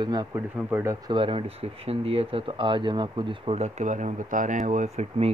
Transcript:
में आपको different products के बारे में डिस्क्रिप्शन दिया था, तो आज हम आपको जिस प्रोडक्ट के बारे में बता रहे हैं वो है फिटमी।